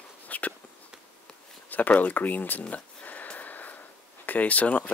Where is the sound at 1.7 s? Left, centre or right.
Left.